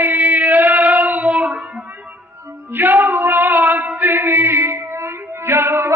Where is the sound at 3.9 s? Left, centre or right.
Right.